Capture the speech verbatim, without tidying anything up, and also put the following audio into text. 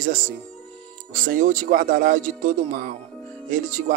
Assim: o Senhor te guardará de todo mal, Ele te guardará.